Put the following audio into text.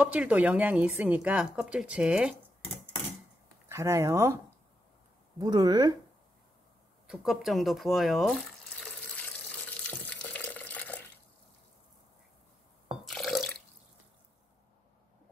껍질도 영양이 있으니까 껍질채 갈아요. 물을 2컵 정도 부어요.